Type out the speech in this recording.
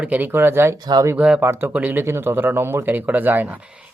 Carry করা যায়, স্বাভাবিকভাবে পার্থক্য লিখলে কিন্তু ততটা নম্বর ক্যারি করা যায় না।